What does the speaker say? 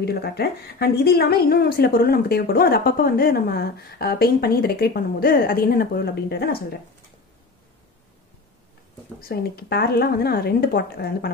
வீடியோவில் காட்டுறேன். அண்ட் இது இல்லாமல் இன்னும் சில பொருள் நமக்கு தேவைப்படும். அது அப்பப்போ வந்து நம்ம பெயிண்ட் பண்ணி இதை டெக்கரேட் பண்ணும்போது அது என்னென்ன பொருள் அப்படின்றத நான் சொல்கிறேன். ஸோ இன்னைக்கு பேரலாக வந்து நான் ரெண்டு பாட் வந்து பண்ண.